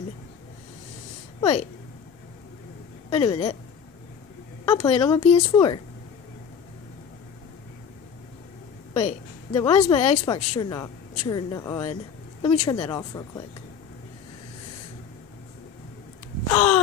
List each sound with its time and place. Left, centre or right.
1.4 s speech: left
3.1 s speech: left
4.7 s speech: left
8.9 s a sound: left
9.6 s a woman's voice: centre